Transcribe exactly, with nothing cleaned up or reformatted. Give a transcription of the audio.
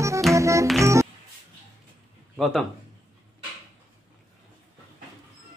Gautam.